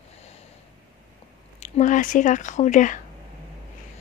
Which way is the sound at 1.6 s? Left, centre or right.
Left.